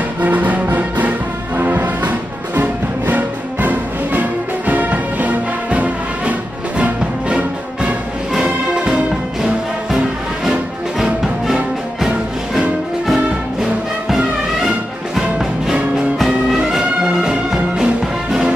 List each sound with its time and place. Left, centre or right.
0.2 s music: right; by 9.0 s centre
12.5 s music: centre